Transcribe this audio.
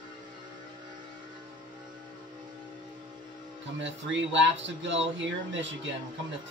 Coming to 3 laps to go here in Michigan. We're coming to